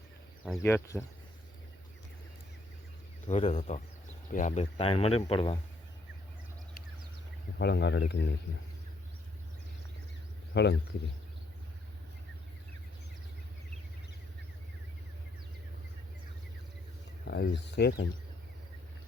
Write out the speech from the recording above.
આ ગેટ છે, ધોર્યો હતો. પછી આ બે તાણ મળે પડવા હળંગ આડડી કરી નાખી, હળંગ કરી. આવી છે કંઈ.